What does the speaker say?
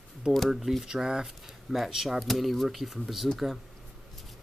Bordered Leaf Draft. Matt Schaub mini rookie from Bazooka.